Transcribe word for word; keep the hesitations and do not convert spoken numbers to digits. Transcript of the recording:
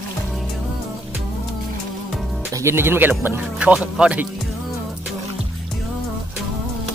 Dính dính cái lục bình khó khó đi.